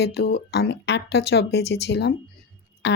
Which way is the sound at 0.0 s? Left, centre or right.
Left.